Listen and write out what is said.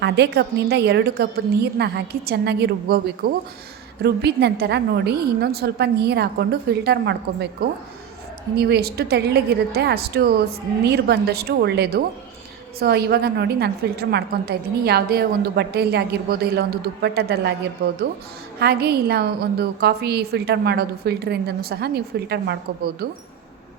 ಅದೇ ಕಪ್ನಿಂದ 2 ಕಪ್ ನೀರನ್ನ ಹಾಕಿ ಚೆನ್ನಾಗಿ ರುಬ್ಕೋಬೇಕು. ರುಬ್ಬಿದ ನಂತರ ನೋಡಿ, ಇನ್ನೊಂದು ಸ್ವಲ್ಪ ನೀರು ಹಾಕ್ಕೊಂಡು ಫಿಲ್ಟರ್ ಮಾಡ್ಕೊಬೇಕು. ನೀವು ಎಷ್ಟು ತೆಳ್ಳಗಿರುತ್ತೆ ಅಷ್ಟು ನೀರು ಬಂದಷ್ಟು ಒಳ್ಳೆಯದು. ಸೊ ಇವಾಗ ನೋಡಿ, ನಾನು ಫಿಲ್ಟರ್ ಮಾಡ್ಕೊತಾ ಇದ್ದೀನಿ. ಯಾವುದೇ ಒಂದು ಬಟ್ಟೆಯಲ್ಲಿ ಆಗಿರ್ಬೋದು, ಇಲ್ಲ ಒಂದು ದುಪ್ಪಟ್ಟದಲ್ಲಾಗಿರ್ಬೋದು, ಹಾಗೆ ಇಲ್ಲ ಒಂದು ಕಾಫಿ ಫಿಲ್ಟರ್ ಮಾಡೋದು ಫಿಲ್ಟ್ರಿಂದನೂ ಸಹ ನೀವು ಫಿಲ್ಟರ್ ಮಾಡ್ಕೋಬೋದು.